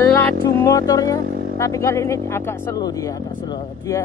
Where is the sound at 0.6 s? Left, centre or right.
Centre.